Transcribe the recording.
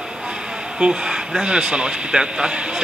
Huh, mitähän se nyt sanoisi kiteyttää?